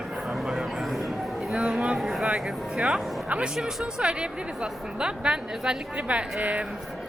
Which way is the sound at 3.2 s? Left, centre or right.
Right.